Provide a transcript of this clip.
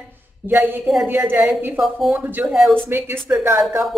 या ये कह दिया जाए कि फफूंद जो है उसमें किस प्रकार का